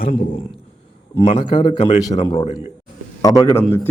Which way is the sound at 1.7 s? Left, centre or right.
Left.